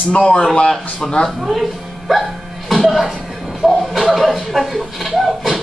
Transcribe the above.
Snorlax for nothing.